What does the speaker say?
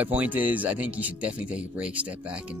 My point is, I think you should definitely take a break, step back and